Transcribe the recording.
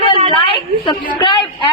Like, subscribe.